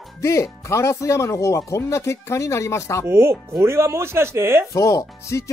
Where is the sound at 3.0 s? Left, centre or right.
Right.